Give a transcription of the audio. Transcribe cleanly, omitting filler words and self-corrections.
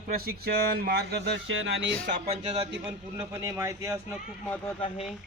प्रशिक्षण, मार्गदर्शन आणि सापांच्या जाती पण पूर्णपणे माहिती असणं खूप महत्त्वाचं आहे.